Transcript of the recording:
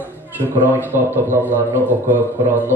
Shu Qur'on kitob to'plamlarini o'qib, Qur'onni.